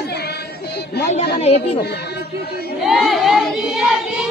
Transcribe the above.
महिला भने यति भयो।